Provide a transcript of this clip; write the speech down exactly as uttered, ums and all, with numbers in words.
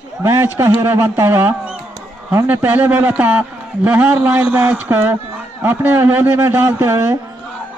Match का hero बनता हुआ। हमने पहले बोला था लोहार लाइन मैच को अपने होली में डालते हुए।